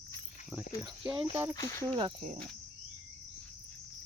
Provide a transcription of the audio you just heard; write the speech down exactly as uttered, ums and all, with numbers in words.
আচ্ছা। পিটকে তার কিছু রাখে না।